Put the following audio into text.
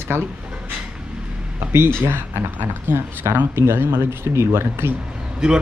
Sekali. Tapi ya anak-anaknya sekarang tinggalnya malah justru di luar negeri. Di luar.